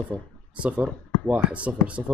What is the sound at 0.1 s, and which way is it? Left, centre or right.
Speech, right.